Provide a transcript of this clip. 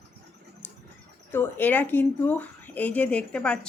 তো এরা কিন্তু এই যে দেখতে পাচ্ছ।